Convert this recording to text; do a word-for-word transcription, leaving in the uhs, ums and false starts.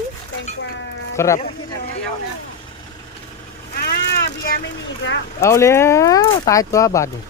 แตงกวา ครับ อ่าเบียร์ไม่มีอีกแล้ว เอาแล้วตายตัวบาดนี่